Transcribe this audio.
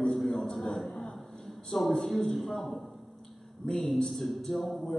With me on today? So refuse to crumble means to don't worry.